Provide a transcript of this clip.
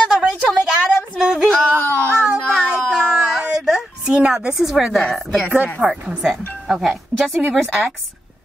The Rachel McAdams movie. Oh, no. My God. See, now this is where the good part comes in. Okay. Justin Bieber's ex.